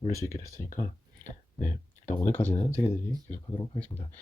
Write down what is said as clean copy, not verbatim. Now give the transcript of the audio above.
올릴 수 있게 됐으니까 네, 일단 오늘까지는 세계대지 계속하도록 하겠습니다.